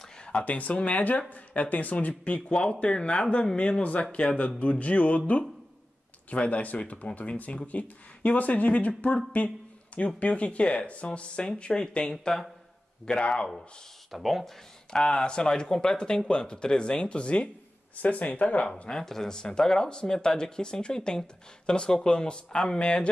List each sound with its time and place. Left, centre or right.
0.2 s a sound: left
0.5 s speech: left
2.7 s speech: left
12.1 s speech: centre
13.1 s speech: left
14.1 s speech: centre
15.0 s speech: left
18.0 s speech: left
18.9 s speech: centre